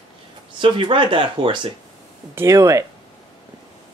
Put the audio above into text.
Sophie, ride that horsey. Do it.